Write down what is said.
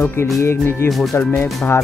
के लिए एक निजी होटल में बाहर।